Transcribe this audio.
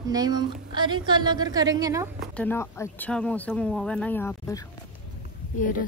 नहीं मम्मा, अरे कल अगर करेंगे ना, इतना अच्छा मौसम हुआ हुआ है ना यहाँ पर। ये।